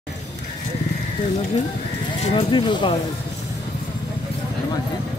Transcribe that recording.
Energy मिलता है।